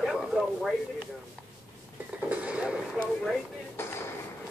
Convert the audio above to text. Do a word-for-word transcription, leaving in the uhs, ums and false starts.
There we go, Raven. There we go, Raven.